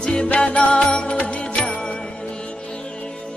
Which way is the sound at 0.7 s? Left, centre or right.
Left.